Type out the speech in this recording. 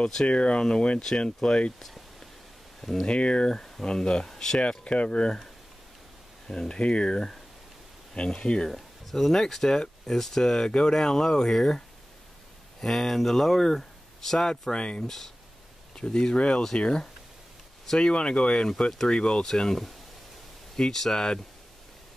Bolts here on the winch end plate, and here on the shaft cover, and here, and here. So the next step is to go down low here, and the lower side frames, which are these rails here. So you want to go ahead and put 3 bolts in each side.